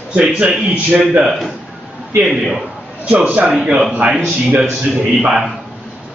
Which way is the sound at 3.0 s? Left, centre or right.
Right.